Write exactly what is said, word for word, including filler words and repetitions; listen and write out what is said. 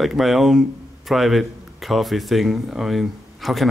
Like my own private coffee thing. I mean, how can